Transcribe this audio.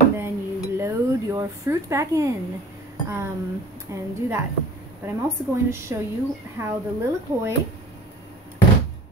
And then you load your fruit back in and do that. But I'm also going to show you how the Lilikoi.